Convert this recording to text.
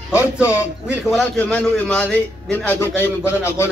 Horta wiilka walaalkay maana u imaaday, nin aad u qiimo badan, aqoon.